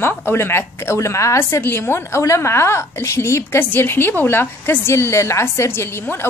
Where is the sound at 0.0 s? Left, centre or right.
Left.